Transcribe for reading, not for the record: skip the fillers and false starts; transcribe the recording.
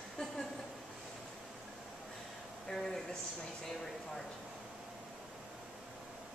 Really, this is my favorite part.